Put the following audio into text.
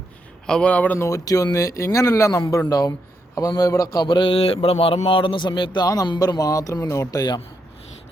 അതുപോലെ അവിടെ 101, ഇങ്ങനെല്ലാം നമ്പർ ഉണ്ടാവും. അപ്പോൾ നമ്മൾ ഇവിടെ ഖബറ് ഇവിടെ മറമാടുന്ന സമയത്ത് ആ നമ്പർ മാത്രം നോട്ട് ചെയ്യാം.